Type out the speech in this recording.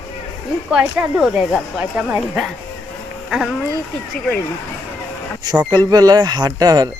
তুমি কয়টা দৌড়াইবা, কয়টা মারবা? আমি কিচ্ছু করি না। সকালবেলায় হাঁটার।